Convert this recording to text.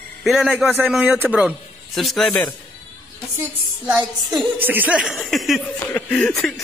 Pila na ikaw sa imong YouTube ron? Subscriber. 6 likes. 6.